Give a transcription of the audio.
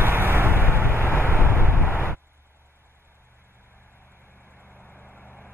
(no speech)